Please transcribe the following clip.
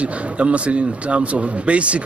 Dan Masani in terms of basic.